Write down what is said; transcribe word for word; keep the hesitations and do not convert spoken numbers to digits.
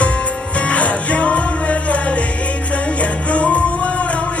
หากย้อนเวลาได้อีกครั้งอยากรู้ว่าเรา